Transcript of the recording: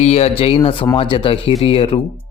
ಜೈನ ಸಮಾಜದ ಹಿರಿಯರು.